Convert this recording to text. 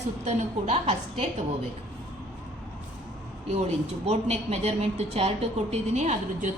ಸುತ್ತನೂ ಕೂಡ ಅಷ್ಟೇ ತಗೋಬೇಕು, 7 ಇಂಚು. Boat neck measurement chart ಕೊಟ್ಟಿದ್ದೀನಿ. ಅದ್ರ ಜೊತೆ.